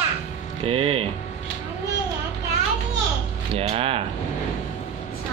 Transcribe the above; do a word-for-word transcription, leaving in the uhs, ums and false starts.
Oke. Ya.